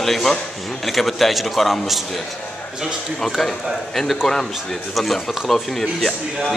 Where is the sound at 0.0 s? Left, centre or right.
Centre.